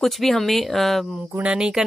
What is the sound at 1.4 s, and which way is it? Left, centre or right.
Speech, centre.